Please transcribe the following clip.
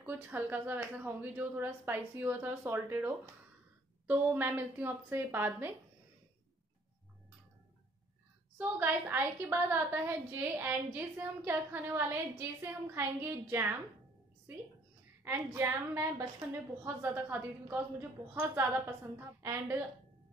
कुछ हल्का सा वैसा खाऊंगी जो थोड़ा स्पाइसी हो, थोड़ा सॉल्टेड हो। तो मैं मिलती हूँ आपसे बाद में। सो गाइस, आई के बाद आता है जे, एंड जे से हम क्या खाने वाले हैं? जे से हम खाएंगे jam. C, and jam मैं बचपन में बहुत ज़्यादा खाती थी because मुझे बहुत ज़्यादा पसंद था। एंड।